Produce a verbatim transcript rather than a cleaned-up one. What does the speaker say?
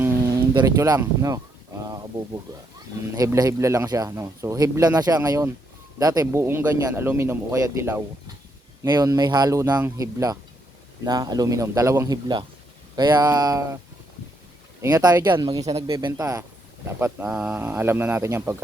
Diretso lang, no? Uh, kabubog. Mm, Hibla-hibla lang siya, no? So hibla na siya ngayon. Dati buong ganyan, aluminum o kaya dilaw. Ngayon may halo ng hibla na aluminum, dalawang hibla. Kaya ingat tayo diyan, maging sa nagbebenta. Dapat ah, alam na natin yan pagka